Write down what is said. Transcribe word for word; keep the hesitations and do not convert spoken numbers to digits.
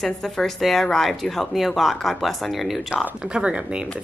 Since the first day I arrived, you helped me a lot. God bless on your new job. I'm covering up names if